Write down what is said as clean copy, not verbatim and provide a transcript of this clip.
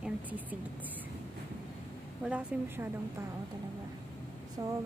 Empty seats. Wala kasi masyadong tao talaga. So,